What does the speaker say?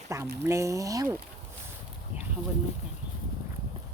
ตำแล้ว เดี๋ยวเฮาเบิ่งนำกัน